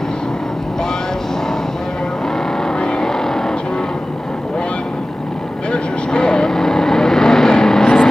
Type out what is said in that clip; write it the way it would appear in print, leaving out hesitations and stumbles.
5, 4, 3, 2, 1. There's your score.